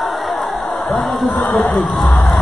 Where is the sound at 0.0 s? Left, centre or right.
Centre.